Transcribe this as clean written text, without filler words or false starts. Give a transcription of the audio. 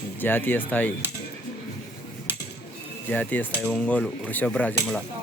జాతీయ స్థాయి ఒంగోలు వృషభరాజముల.